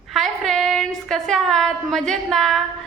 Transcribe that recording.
Hi friends, कसे आहात? मजेत ना?